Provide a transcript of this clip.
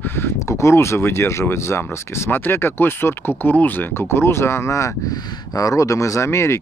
Кукуруза выдерживает заморозки. Смотря какой сорт кукурузы. Кукуруза, она родом из Америки.